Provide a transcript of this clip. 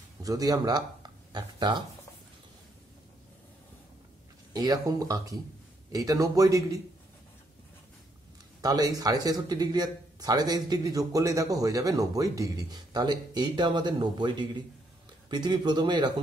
যদি আমরা একটা এইরকম আঁকি, এইটা 90 ডিগ্রি, তাহলে এই 66.5 ডিগ্রি আর 23.5 ডিগ্রি যোগ করলেই দেখো হয়ে যাবে 90 ডিগ্রি। তাহলে এইটা আমাদের 90 ডিগ্রি। পৃথিবী প্রথমে এরকম।